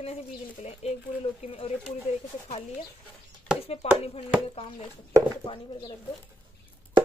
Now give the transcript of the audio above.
इतने से बीज निकले एक पूरे लौकी में, और ये पूरी तरीके से खाली है। इसमें पानी भरने का काम ले सकते हैं, तो पानी भर के रख दो।